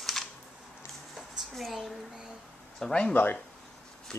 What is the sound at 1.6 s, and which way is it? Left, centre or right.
Speech, centre.